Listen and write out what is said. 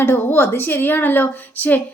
ഓ അത് ശരിയാണല്ലോ, ശേ.